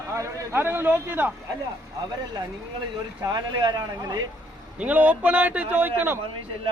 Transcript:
ആരെങ്കിലും ലോക്ക് ചെയ്താ? അല്ല, അവരല്ല, നിങ്ങൾ ഒരു ചാനലുകാരാണെങ്കിൽ നിങ്ങൾ ഓപ്പൺ ആയിട്ട് ചോദിക്കണം.